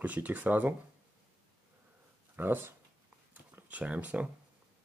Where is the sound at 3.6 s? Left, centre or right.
Centre.